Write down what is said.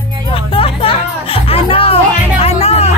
Ano? Ano?